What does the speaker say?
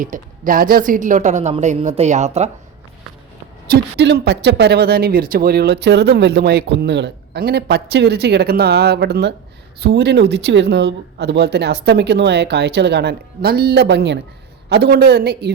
രാജാ സീറ്റിലോട്ടാണ് നമ്മുടെ ഇന്നത്തെ യാത്ര. ചുറ്റിലും പച്ചപ്പരവതാനി വിരിച്ച പോലെയുള്ള ചെറുതും വലുതുമായ കുന്നുകൾ, അങ്ങനെ പച്ച വിരിച്ച് കിടക്കുന്ന അവിടുന്ന് സൂര്യൻ ഉദിച്ചു വരുന്നതും അതുപോലെ തന്നെ അസ്തമിക്കുന്നതുമായ കാഴ്ചകൾ കാണാൻ നല്ല ഭംഗിയാണ്. അതുകൊണ്ട് തന്നെ.